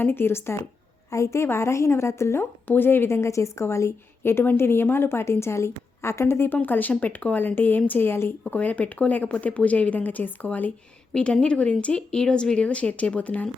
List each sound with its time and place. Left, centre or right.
0.0 s a woman's voice: left
1.1 s a woman's voice: left
2.6 s a woman's voice: left
6.6 s speech: left
8.5 s speech: left
11.1 s speech: centre